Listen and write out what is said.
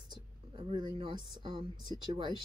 A really nice situation.